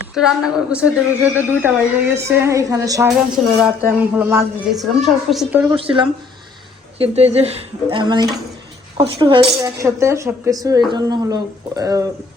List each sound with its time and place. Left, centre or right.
0.1 s a woman's voice: centre
5.7 s a woman's voice: centre